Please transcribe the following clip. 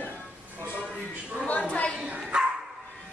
Mantarina.